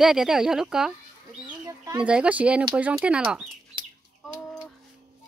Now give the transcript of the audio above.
Để để lúc có. Mình thấy có chuyện nó bơi rong thế nào lọ.